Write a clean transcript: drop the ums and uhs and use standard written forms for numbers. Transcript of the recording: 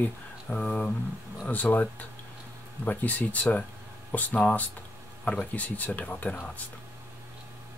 Z let 2018 a 2019.